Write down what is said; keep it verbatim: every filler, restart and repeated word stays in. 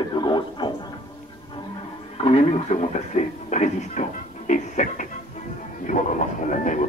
De grosses pompes. Quand les murs seront assez résistants et secs, ils recommenceront la même.